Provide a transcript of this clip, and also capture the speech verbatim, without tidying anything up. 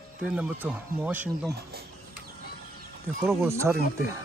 때 넘버도 뭐 신동 때 걸어걸어 사링 때.